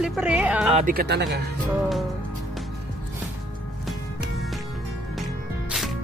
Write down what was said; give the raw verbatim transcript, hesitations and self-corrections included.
Libre ah. Adik ka talaga. Oh.